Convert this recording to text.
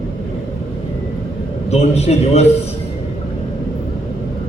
200 दिवस.